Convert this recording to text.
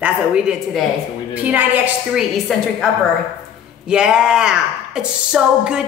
That's what we did today. That's what we did. P90X3 eccentric upper. Yeah, it's so good.